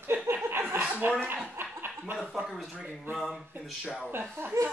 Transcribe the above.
This morning, motherfucker was drinking rum in the shower.